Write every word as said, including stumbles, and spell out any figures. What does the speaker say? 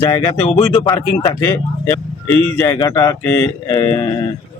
জায়গাতে অবৈধ পার্কিং থাকে, এই জায়গাটাকে।